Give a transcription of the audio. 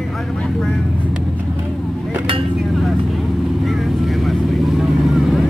Hi to my friends, Cadence and Leslie. Cadence and Leslie.